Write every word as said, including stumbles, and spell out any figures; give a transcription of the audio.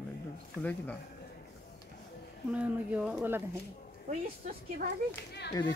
खुले कि। उनीहरू ओला देखाइदियो। ओइ यस्तो के बाजे।